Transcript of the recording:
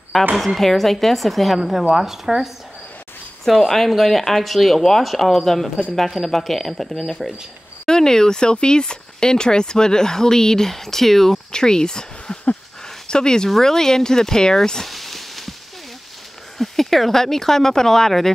Apples and pears like this if they haven't been washed first. So I'm going to actually wash all of them and put them back in a bucket and put them in the fridge. Who knew Sophie's interest would lead to trees? Sophie is really into the pears. Here, let me climb up on a ladder.